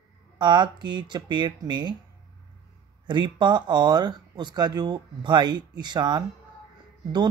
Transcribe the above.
आग की चपेट में रीपा और उसका जो भाई ईशान दोनों।